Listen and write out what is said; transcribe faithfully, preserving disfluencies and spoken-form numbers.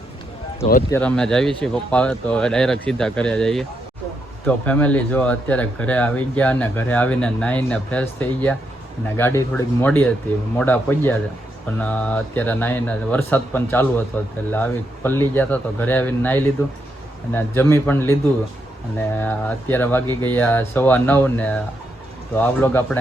તો અત્યારે અમે જઈએ છીએ, પપ્પા આવે તો હવે ડાયરેક્ટ સીધા ઘરે જઈએ. તો ફેમિલી, જો અત્યારે ઘરે આવી ગયા અને ઘરે આવીને નાહીને ફ્રેશ થઈ ગયા અને ગાડી થોડીક મોડી હતી, મોડા પગ્યા છે, પણ અત્યારે નાહીને, વરસાદ પણ ચાલુ હતો એટલે આવી પલ્લી ગયા હતા, તો ઘરે આવીને નાહી લીધું અને જમી પણ લીધું અને અત્યારે વાગી ગયા સવા નવ ને તો આ વ્લોગ આપણે.